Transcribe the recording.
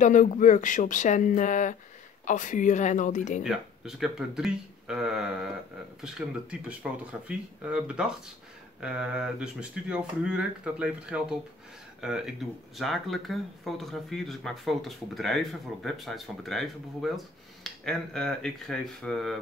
Dan ook workshops en afhuren en al die dingen. Ja, dus ik heb drie verschillende types fotografie bedacht. Dus mijn studio verhuur ik, dat levert geld op. Ik doe zakelijke fotografie, dus ik maak foto's voor bedrijven, voor op websites van bedrijven bijvoorbeeld. En ik geef